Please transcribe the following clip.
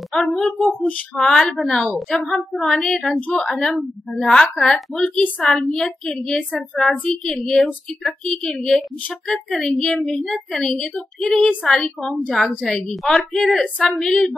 और मुल्क को खुशहाल बनाओ। जब हम पुराने रंजो अलम भुला कर मुल्क की सालमियत के लिए, सरफराजी के लिए, उसकी तरक्की के लिए मशक्कत करेंगे, मेहनत करेंगे, तो फिर ही सारी कौम जाग जाएगी और फिर सब मिल।